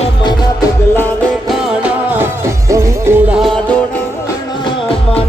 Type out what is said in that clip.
માના પગલા દેખાણા, કંકુડા ડોડાણા.